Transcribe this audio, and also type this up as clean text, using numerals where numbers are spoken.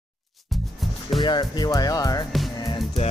Here we are at PYR, and